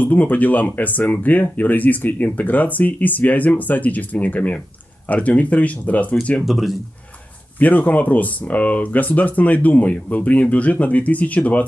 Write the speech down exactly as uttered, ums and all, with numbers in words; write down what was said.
Госдумы по делам СНГ, евразийской интеграции и связям с соотечественниками. Артем Викторович, здравствуйте. Добрый день. Первый к вам вопрос. Государственной Думой был принят бюджет на две тысячи двадцать